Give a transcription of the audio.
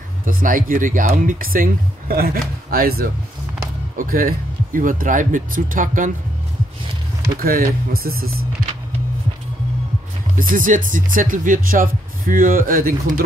Dass neugierige Augen nix sehen. Also, okay, übertreib mit Zutackern. Okay, was ist das? Das ist jetzt die Zettelwirtschaft für den Kontroll.